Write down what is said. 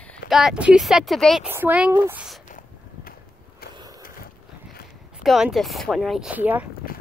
Got two sets of 8 swings. Let's go on this one right here.